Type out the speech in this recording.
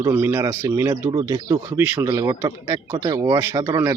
দুটো মিনার আছে, মিনার দুটো দেখতেও খুবই সুন্দর লাগে, অর্থাৎ এক কথায় অসাধারণ।